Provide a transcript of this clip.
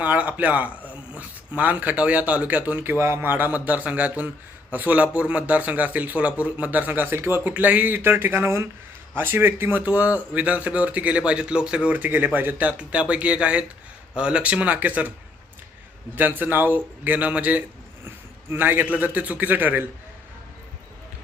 आपल्या माण खटाव या तालुक्यातून किंवा माढा मतदारसंघातून, सोलापूर मतदारसंघ असेल, सोलापूर मतदारसंघ असेल किंवा कुठल्याही इतर ठिकाणाहून अशी व्यक्तिमत्व विधानसभेवरती गेले पाहिजेत, लोकसभेवरती गेले पाहिजेत. त्यापैकी एक आहेत लक्ष्मण हाके सर, ज्यांचं नाव घेणं म्हणजे नाही घेतलं तर ते चुकीचं ठरेल.